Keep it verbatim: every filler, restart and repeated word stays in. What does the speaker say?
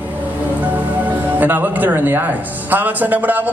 And I looked her in the eyes. Hama nca ndamuraba.